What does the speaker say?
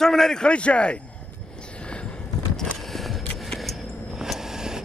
Terminated cliche.